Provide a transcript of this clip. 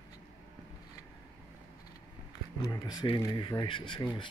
I remember seeing these race at Silverstone.